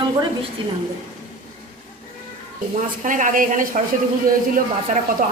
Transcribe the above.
করে বৃষ্টি নামবে। মাসখানেক আগে এখানে সরস্বতী পুজো হয়েছিল, বাচ্চারা কত।